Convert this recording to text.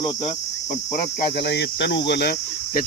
होतं, पण परत काय झालं, हे तण उगवलं.